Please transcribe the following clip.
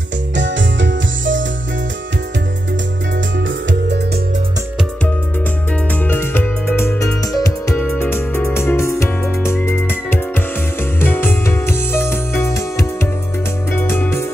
(no speech)